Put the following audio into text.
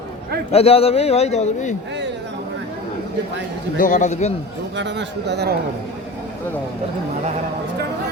এই দেওয়া যাবে ভাই, দেওয়া যাবে। দোকাটা দেবেন? দোকাটা না, সুতা দ্বারা হবে না।